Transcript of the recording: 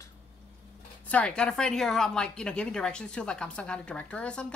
Sorry, got a friend here who I'm like, you know, giving directions to, like I'm some kind of director or something.